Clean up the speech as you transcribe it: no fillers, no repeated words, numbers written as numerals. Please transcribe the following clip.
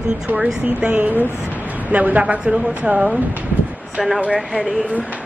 Do touristy things. Now we got back to the hotel. So now we're heading.